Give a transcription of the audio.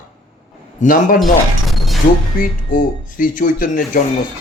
Number 9, Yogpeeth ও শ্রী চৈতন্যের জন্মস্থান।